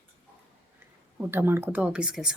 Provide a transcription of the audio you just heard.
ಊಟ ಮಾಡ್ಕೋತ ಆಫೀಸ್ ಕೆಲಸ.